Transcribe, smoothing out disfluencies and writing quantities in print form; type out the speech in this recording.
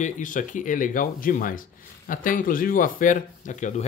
Isso aqui é legal demais. Até inclusive o Afer, aqui ó, do